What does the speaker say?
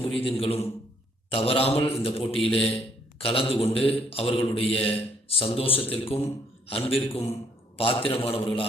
முரீதீன்களும் தவறாமல் இந்த போட்டியிலே கலந்து கொண்டு அவர்களுடைய சந்தோஷத்திற்கும் அன்பிற்கும் பாத்திரமானவர்களாக.